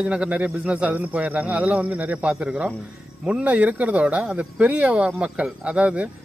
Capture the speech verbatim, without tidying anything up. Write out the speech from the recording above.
நகர் நிறைய பிசினஸ் அதுன்னு போயிடுறாங்க. அதெல்லாம் வந்து நிறைய பார்த்துருக்குறோம். முன்ன இருக்கிறதோட அந்த பெரிய மக்கள், அதாவது.